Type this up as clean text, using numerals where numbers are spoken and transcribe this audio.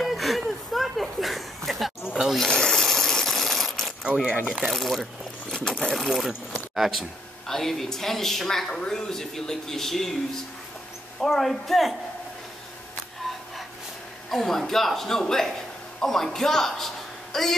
Oh yeah. Oh yeah, get that water. Get that water. Action. I'll give you 10 schmackaroos if you lick your shoes. Alright, bet. Oh my gosh, no way. Oh my gosh.